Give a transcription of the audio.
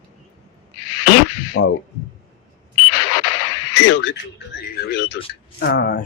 ఆవు. గిట్ల ఉంటది వీళ్ళతోటి.